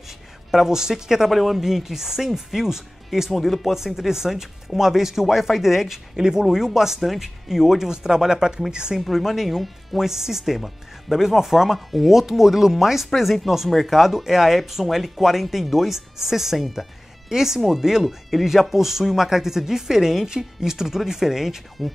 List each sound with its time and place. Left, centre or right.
0.5 s speech: centre
3.7 s speech: centre
9.0 s speech: centre